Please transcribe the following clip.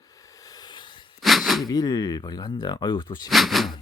11 버리고 한 장. 아유, 또 11이구나.